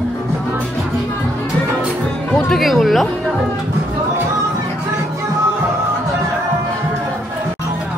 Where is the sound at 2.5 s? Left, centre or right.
Centre.